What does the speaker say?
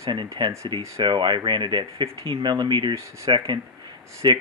Intensity, so I ran it at 15 millimeters a second, 6,